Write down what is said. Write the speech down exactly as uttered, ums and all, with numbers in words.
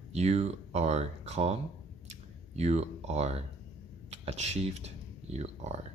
You are calm, you are achieved, you are.